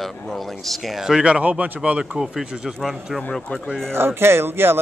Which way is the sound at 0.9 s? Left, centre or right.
Centre.